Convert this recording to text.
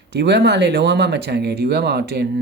ဒီပွဲမှာလည်းလုံးဝမှမချန်ခဲ့။ဒီပွဲမှာ1